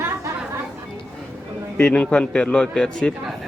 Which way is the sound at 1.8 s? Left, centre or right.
Centre.